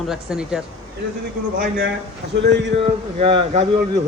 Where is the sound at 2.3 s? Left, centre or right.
Right.